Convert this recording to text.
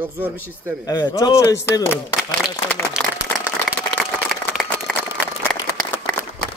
Çok zor bir şey istemiyor. Evet, çok şey istemiyorum. Hayırlı akşamlar.